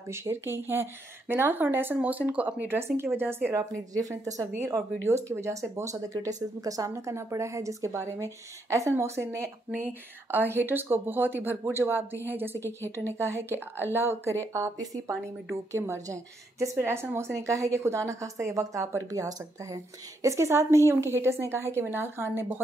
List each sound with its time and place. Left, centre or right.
0.1 s a woman's voice: right
4.1 s a woman's voice: right
4.5 s a woman's voice: right
12.5 s a woman's voice: left
13.2 s a woman's voice: right
15.5 s a woman's voice: right